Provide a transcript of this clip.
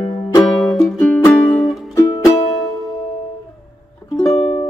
(no speech)